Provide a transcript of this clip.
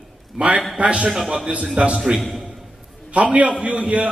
My passion about this industry. How many of you here